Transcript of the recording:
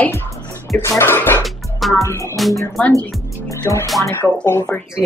Your core. When you're lunging, you don't want to go over your